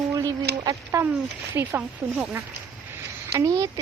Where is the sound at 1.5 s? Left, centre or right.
Right.